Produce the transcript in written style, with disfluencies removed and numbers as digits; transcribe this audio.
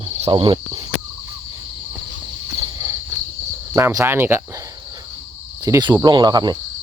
เสามืด น้ำซ้ายนี่ก็ สิได้สูบลงแล้วครับนี่